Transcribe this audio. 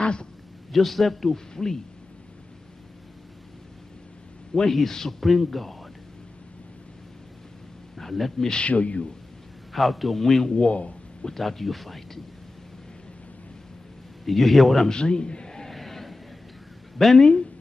Ask Joseph to flee when he's supreme God? Now let me show you how to win war without you fighting. Did you hear what I'm saying? Benny?